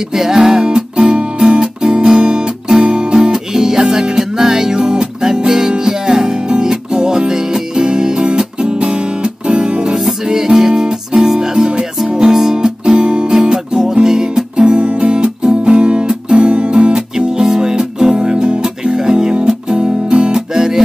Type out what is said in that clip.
Тебя. И я заклинаю мгновенья и годы. Пусть светит звезда твоя сквозь непогоды, тепло своим добрым дыханием даря.